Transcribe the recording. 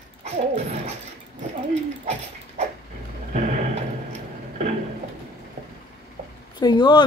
Senhor.